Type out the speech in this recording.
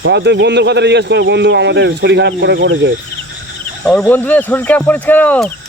হ্যাঁ, তুমি বন্ধুর কথা জিজ্ঞেস করো, বন্ধু আমাদের শরীর খারাপ করে করেছে। ওর বন্ধুদের শরীর খারাপ করিস কেন?